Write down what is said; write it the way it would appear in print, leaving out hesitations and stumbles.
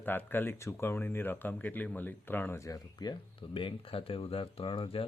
તાત્કાલિક ચૂકવણીની રકમ કેટલી મળી? 3000 રૂપિયા. તો બેંક ખાતે ઉધાર 3000.